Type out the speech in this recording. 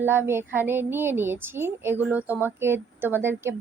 আমি এখানে নিয়ে নিয়েছি। এগুলো তোমাদেরকে।